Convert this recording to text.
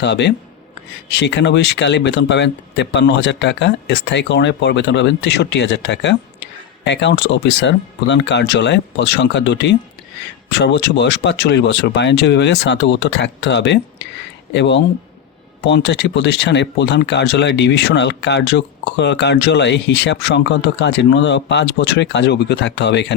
হবে। শিক্ষানবিশকালে বেতন পাবেন 53,000 টাকা, স্থায়ীকরণের পর বেতন পাবেন 63,000 টাকা। অ্যাকাউন্টস অফিসার, প্রধান কার্যালয়, পদ সংখ্যা 2টি, সর্বোচ্চ বয়স 45 বছর, বাণিজ্য বিভাগে স্নাতকোত্তর থাকতে হবে এবং 50টি প্রতিষ্ঠানের প্রধান কার্যালয়, ডিভিশনাল কার্যালয়ে হিসাব সংক্রান্ত কাজে ন্যূনতম 5 বছরের কাজের অভিজ্ঞতা থাকতে হবে। এখানে।